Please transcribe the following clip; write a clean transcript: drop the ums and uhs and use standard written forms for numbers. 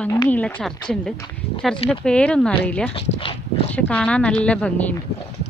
ഭംഗിയുള്ള ചർച്ചുണ്ട്. ചർച്ചിന്റെ പേരൊന്നും അറിയില്ല, പക്ഷെ കാണാൻ നല്ല ഭംഗിയുണ്ട്.